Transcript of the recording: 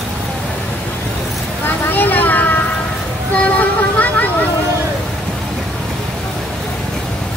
Bandera 01.